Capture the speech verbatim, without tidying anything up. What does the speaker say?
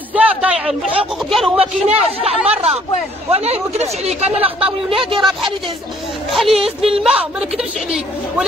بزاف ضايعين بالحقوق ديالهم ما كايناش كاع مرة. وأنا ما نكذبش عليك، أنا لا خطاوني ولادي راه بحال بحال يهزني الماء، ما نكذبش عليك.